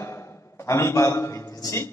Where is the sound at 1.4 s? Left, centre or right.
Left.